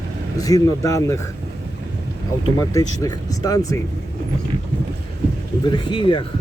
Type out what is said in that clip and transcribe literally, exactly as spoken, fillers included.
Згідно даних автоматичних станцій, у верхів'ях.